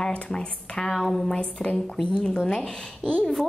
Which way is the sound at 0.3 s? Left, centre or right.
Centre.